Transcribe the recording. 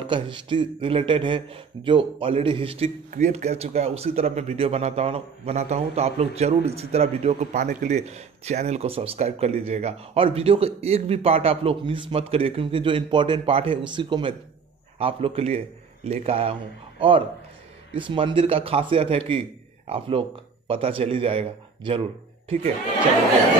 का history related है, जो already history create कर चुका है, उसी तरह मैं वीडियो बनाता हूँ। तो आप लोग ज़रूर इसी तरह वीडियो को पाने के लिए चैनल को सब्सक्राइब कर लीजिएगा और वीडियो को एक भी पार्ट आप लोग मिस मत करिए, क्योंकि जो इम्पोर्टेंट पार्ट है उसी को मैं आप लोग के लिए लेकर आया हूँ। और इस मंदिर का खासियत है कि आप लोग पता चल ही जाएगा ज़रूर, ठीक है। चलिए।